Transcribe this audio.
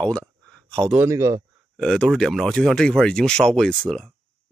的，好多那个都是点不着，就像这一块已经烧过一次了。